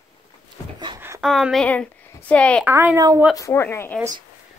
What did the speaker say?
And say, I know what Fortnite is.